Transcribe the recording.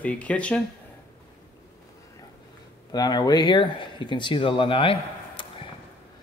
The kitchen. But on our way here, you can see the lanai.